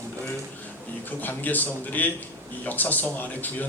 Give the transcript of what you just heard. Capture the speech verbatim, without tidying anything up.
이 그 관계성들이 이 역사성 안에 구현.